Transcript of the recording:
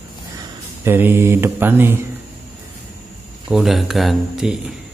Dari depan nih gue udah ganti.